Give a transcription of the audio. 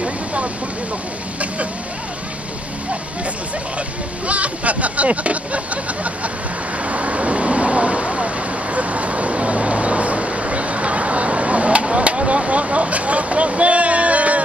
Take the gun and put it in the hole. Useless card. No.